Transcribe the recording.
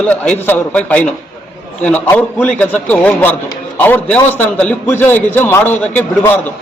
5,000 ರೂಪಾಯಿ ಫೈನು. ಏನು ಅವ್ರ ಕೂಲಿ ಕೆಲಸಕ್ಕೆ ಹೋಗಬಾರ್ದು, ಅವ್ರ ದೇವಸ್ಥಾನದಲ್ಲಿ ಪೂಜೆ ಗೀಜೆ ಮಾಡೋದಕ್ಕೆ ಬಿಡಬಾರ್ದು.